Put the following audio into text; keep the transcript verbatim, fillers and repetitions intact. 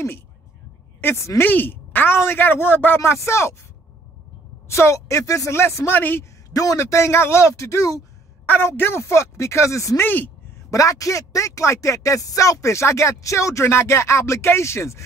Me. It's me. I only got to worry about myself. So if it's less money doing the thing I love to do, I don't give a fuck because it's me. But I can't think like that. That's selfish. I got children. I got obligations.